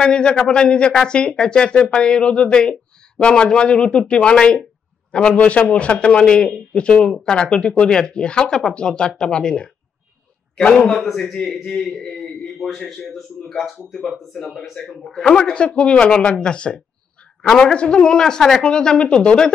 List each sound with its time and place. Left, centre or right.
0.0 s a man's voice: centre
10.9 s a man's voice: centre
11.1 s a man's voice: centre